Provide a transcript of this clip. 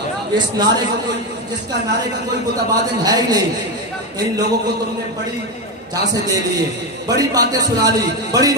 इस नारे को कोई, जिसका नारे का कोई मुतबादिल है ही नहीं। इन लोगों को तुमने बड़ी झांसे दे लिए, बड़ी बातें सुना ली, बड़ी।